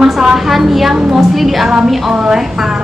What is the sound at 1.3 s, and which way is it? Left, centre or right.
A woman's voice, centre.